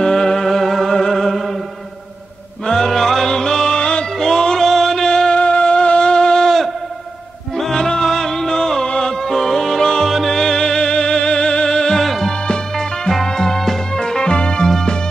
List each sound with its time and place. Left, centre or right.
0.0 s music: centre
1.3 s chant: centre
2.6 s music: centre
4.6 s music: centre
5.1 s music: left
5.4 s music: left
7.5 s music: centre
8.8 s music: left
9.1 s music: centre
10.3 s music: centre
12.0 s music: centre
12.3 s music: left
13.9 s music: left